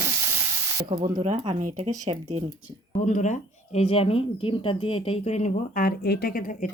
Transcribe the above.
দেখো বন্ধুরা, আমি এটাকে শেপ দিয়ে নিচ্ছি। বন্ধুরা, এই যে আমি ডিমটা দিয়ে এটাই করে নেব। আর এইটাকে।